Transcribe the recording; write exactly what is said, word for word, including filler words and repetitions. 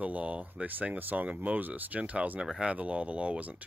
The law. They sang the song of Moses. Gentiles never had the law. The law wasn't to